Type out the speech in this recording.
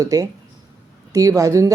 होते. तीळ भाजून.